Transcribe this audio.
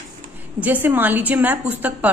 जैसे मान लीजिए मैं पुस्तक पढ़